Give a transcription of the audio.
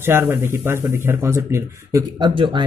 4 बार देखिए, 5 बार देखिए, हर concept clear, क्योंकि अब जो आएगा।